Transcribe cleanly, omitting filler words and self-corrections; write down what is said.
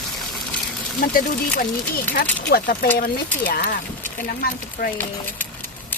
มันจะดูดีกว่านี้อีกถ้าขวดสเปรย์มันไม่เสีย เป็นน้ำมันสเปรย์